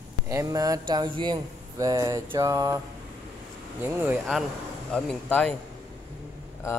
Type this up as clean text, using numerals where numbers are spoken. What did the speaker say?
Em trao duyên về cho những người anh ở miền Tây.